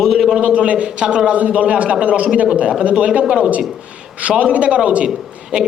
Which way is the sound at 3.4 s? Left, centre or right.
Right.